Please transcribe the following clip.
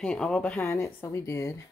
Paint all behind it, so we did.